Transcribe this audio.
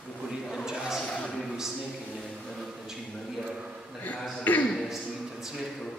V poletnem času je bil sneg in je na nek način Marija nakazala, da je stoji ta cerkev.